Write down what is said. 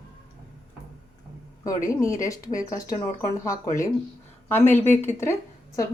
ನೋಡಿ, ನೀರು ಎಷ್ಟು ಬೇಕಷ್ಟು ನೋಡ್ಕೊಂಡು ಹಾಕ್ಕೊಳ್ಳಿ. ಆಮೇಲೆ ಬೇಕಿದ್ದರೆ ಸ್ವಲ್ಪ.